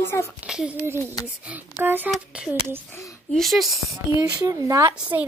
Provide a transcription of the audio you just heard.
Have cooties. Guys have cooties. You should not say.